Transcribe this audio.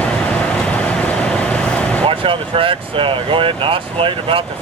Watch how the tracks go ahead and oscillate about the